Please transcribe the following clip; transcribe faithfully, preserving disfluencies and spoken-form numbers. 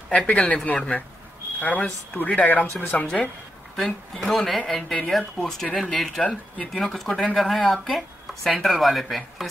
Apical lymph node में। अगर हम इस to D diagram से भी समझें तो इन तीनों ने anterior, posterior, lateral, ये तीनों किसको ड्रेन कर रहे हैं आपके सेंट्रल वाले पे। ये।